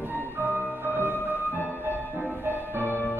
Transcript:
(no speech)